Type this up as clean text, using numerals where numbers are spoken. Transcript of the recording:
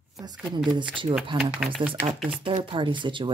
Let's get into this Two of Pentacles, this third party situation.